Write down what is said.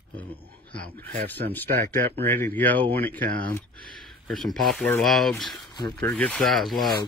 So I'll have some stacked up and ready to go when it comes. There's some poplar logs. They're pretty good sized logs.